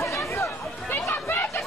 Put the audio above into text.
Tem capeta.